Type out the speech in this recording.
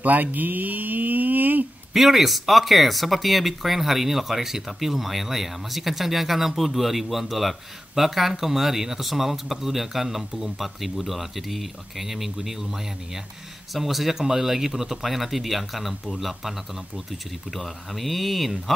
Lagi bearish. Oke, sepertinya Bitcoin hari ini lo koreksi, tapi lumayan lah ya. Masih kencang di angka 62 ribuan dolar. Bahkan kemarin atau semalam sempat tuh di angka 64 ribu dolar. Jadi oke, kayaknya minggu ini lumayan nih ya. Semoga saja kembali lagi penutupannya nanti di angka 68 atau 67 ribu dolar. Amin.